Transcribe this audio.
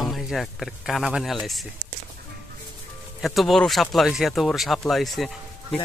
একবার কানা বানিয়ে লাইছে। এত বড় শাপলা হয়েছে, এত বড় শাপলা হয়েছে।